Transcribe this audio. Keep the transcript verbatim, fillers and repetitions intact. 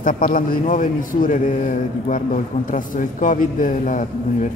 Sta parlando di nuove misure riguardo il contrasto del Covid, l'università.